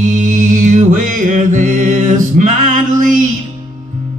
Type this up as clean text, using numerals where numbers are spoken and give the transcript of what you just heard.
Where this might lead.